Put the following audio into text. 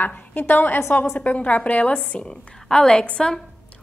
Então é só você perguntar para ela assim: Alexa,